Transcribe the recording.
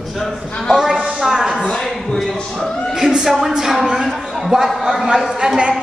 All right, class. Can someone tell me what Of Mice and Men